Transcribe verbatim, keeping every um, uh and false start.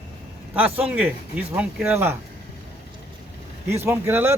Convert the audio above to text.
তার সঙ্গে is from Kerala, is from Kerala.